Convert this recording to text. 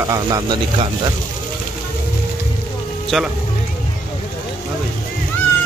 नांदणी का अंदर। चलो।